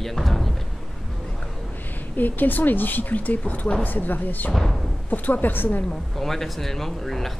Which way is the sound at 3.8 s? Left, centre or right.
Left.